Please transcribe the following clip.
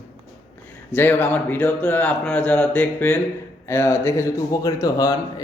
যাই হোক, আমার ভিডিওতে আপনারা যারা দেখবেন, দেখে যদি উপকৃত হন।